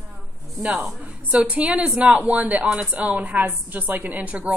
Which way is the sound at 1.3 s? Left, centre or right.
Centre.